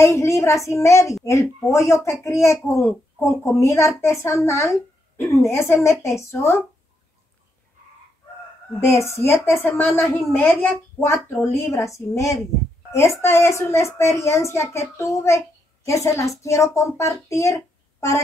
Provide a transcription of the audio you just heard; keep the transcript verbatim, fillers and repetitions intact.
Seis libras y media. El pollo que crié con, con comida artesanal, ese me pesó de siete semanas y media, cuatro libras y media. Esta es una experiencia que tuve que se las quiero compartir para